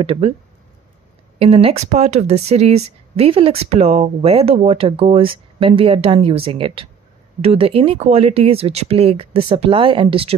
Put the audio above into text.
In the next part of the series, we will explore where the water goes when we are done using it. Do the inequalities which plague the supply and distribution